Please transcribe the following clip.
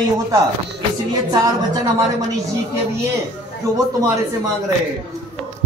नहीं होता। इसलिए चार वचन हमारे मनीष जी के भी हैं जो वो तुम्हारे से मांग रहे हैं।